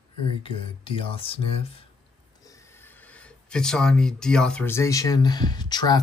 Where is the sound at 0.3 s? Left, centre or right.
Centre.